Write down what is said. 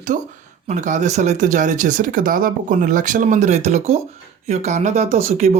మనకు ఆదేశాలు అయితే జారీ చేశారు. ఇక దాదాపు కొన్ని లక్షల మంది రైతులకు ఈ యొక్క అన్నదాత సుఖీభవ.